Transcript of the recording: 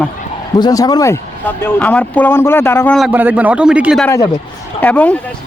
বুঝলেন সাগর ভাই, আমার পোলাপানগুলো দাঁড়া করা লাগবে না, দেখবেন অটোমেটিকলি দাঁড়া যাবে। এবং